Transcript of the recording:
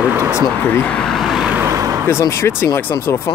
It's not pretty. Because I'm schwitzing like some sort of